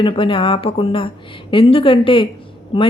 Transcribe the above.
పని ఆపకుండా. ఎందుకంటే.